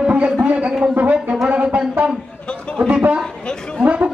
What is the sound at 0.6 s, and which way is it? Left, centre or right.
Speech, centre.